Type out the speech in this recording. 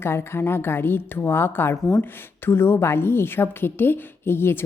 কারখানা, গাড়ির ধোঁয়া, কার্বন, ধুলো, বালি এসব ঘেঁটে এগিয়ে।